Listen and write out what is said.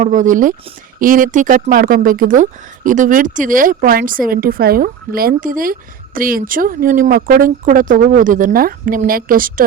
ನೋಡ್ಬೋದು ಇಲ್ಲಿ ಈ ರೀತಿ ಕಟ್ ಮಾಡ್ಕೊಬೇಕಿದು. ಇದು ವಿಡ್ತ್ ಇದೆ 0.75, ಲೆಂತ್ ಇದೆ 3 ಇಂಚು. ನೀವು ನಿಮ್ಮ ಅಕಾರ್ಡಿಂಗ್ ಕೂಡ ತೊಗೋಬೋದು ಇದನ್ನು. ನಿಮ್ಮ ನೆಕ್ ಎಷ್ಟು.